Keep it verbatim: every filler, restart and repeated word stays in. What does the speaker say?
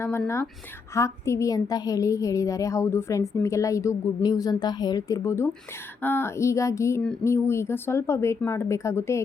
ಹಣವನ್ನು ಹಾಕ್ತೀವಿ ಅಂತ ಹೇಳಿ ಹೇಳಿದ್ದಾರೆ. ಹೌದು ಫ್ರೆಂಡ್ಸ್, ನಿಮಗೆಲ್ಲ ಇದು ಗುಡ್ ನ್ಯೂಸ್ ಅಂತ ಹೇಳ್ತಿರ್ಬೋದು. ಹೀಗಾಗಿ ನೀವು ಈಗ ಸ್ವಲ್ಪ ವೇಟ್ ಮಾಡಬೇಕಾಗುತ್ತೆ.